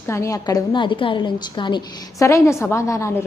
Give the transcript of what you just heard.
కానీ అక్కడ ఉన్న అధికారుల నుంచి కానీ సరైన సమాధానాలు.